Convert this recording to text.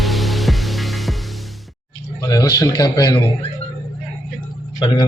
మన election campaign.